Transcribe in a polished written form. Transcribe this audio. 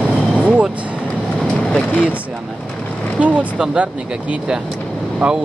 Вот такие цены. Ну вот стандартные какие-то.